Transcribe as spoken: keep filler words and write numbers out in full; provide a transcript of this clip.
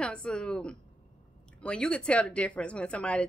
Comes to when you could tell the difference when somebody